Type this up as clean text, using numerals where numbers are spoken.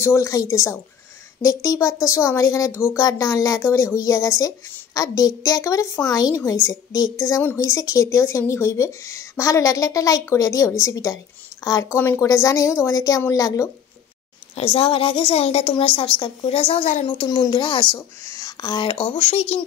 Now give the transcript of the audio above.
ঝোল খাইতে চাও। দেখতেই পারতেছো আমার এখানে ধোকার ডালনা একেবারে হইয়া গেছে, আর দেখতে একেবারে ফাইন হয়েছে। দেখতে যেমন হয়েছে খেতেও তেমনি হইবে। ভালো লাগলে একটা লাইক করে দিও রেসিপিটারে, আর কমেন্ট করে জানাইও তোমাদের কেমন লাগলো। আর যাওয়ার আগে চ্যানেলটা তোমরা সাবস্ক্রাইব করে যাও যারা নতুন বন্ধুরা আসো, আর অবশ্যই কিন্তু।